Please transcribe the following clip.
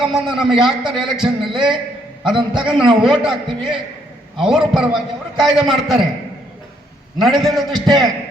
ಸಂಬಂಧ ನಮಗೆ ಹಾಕ್ತಾರೆ ಎಲೆಕ್ಷನ್ನಲ್ಲಿ, ಅದನ್ನು ತಗೊಂಡು ನಾವು ಓಟ್ ಹಾಕ್ತೀವಿ. ಅವ್ರ ಪರವಾಗಿ ಅವರು ಕಾಯ್ದೆ ಮಾಡ್ತಾರೆ. ನಡೆದಿರೋದಿಷ್ಟೇ.